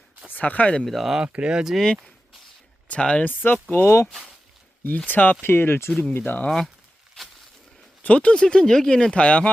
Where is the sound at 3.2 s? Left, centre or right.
Left.